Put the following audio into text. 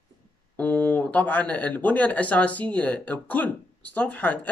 وطبعا البنية الأساسية بكل صفحة.